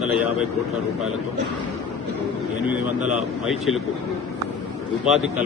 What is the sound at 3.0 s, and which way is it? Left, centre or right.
Speech, centre.